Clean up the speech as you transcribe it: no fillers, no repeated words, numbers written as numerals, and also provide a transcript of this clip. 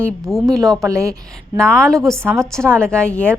భూమి లోపలే 4 సంవత్సరాలుగా.